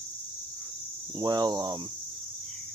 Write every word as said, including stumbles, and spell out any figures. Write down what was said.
Well, um...